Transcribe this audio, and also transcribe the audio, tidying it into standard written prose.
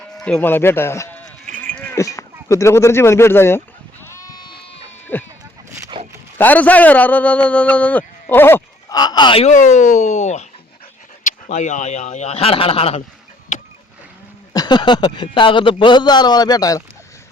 ये मला भेटायला. कुत्र्या कुत्र्याची पण भेट झाली हा. काय रे सागर? अरे अरे अरे अरे अरे. ओ आयो I I I, हाड हाड हाड हाड. सागर तर पळत झाला मला भेटायला.